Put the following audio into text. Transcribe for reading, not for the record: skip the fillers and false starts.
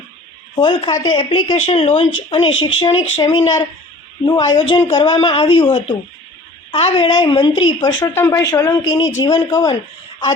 Hall ખાતે application launch અને શૈક્ષણિક સેમિનારનું આયોજન કરવામાં આવ્યું હતું. આ વેળાએ મંત્રી પરસોત્તમભાઈ સોલંકીની જીવન કવન.